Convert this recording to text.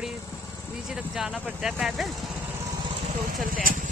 नीचे तक जाना पड़ता है पैदल, तो चलते हैं।